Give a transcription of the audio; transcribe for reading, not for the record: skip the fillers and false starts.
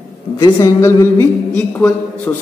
This angle will be equal. So